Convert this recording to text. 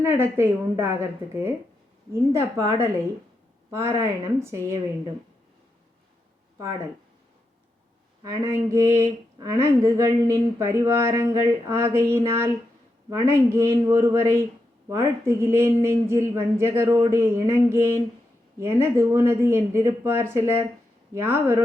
நன்னடத்தை உண்டாகிறதுக்கு இந்த பாடலை பாராயணம் செய்ய வேண்டும். பாடல்: அணங்கே அணங்குகள் நின் பரிவாரங்கள் ஆகையினால் வணங்கேன் ஒருவரை வாழ்த்துகிலேன் நெஞ்சில் வஞ்சகரோடு இணங்கேன் எனது உனது என்றிருப்பார் சிலர் யாவரோ.